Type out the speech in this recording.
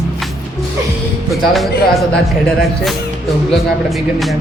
તો ચાલો મિત્રો, આ તો દાંત ખેડા રાખશે, તો બ્લોગ આપણે બી.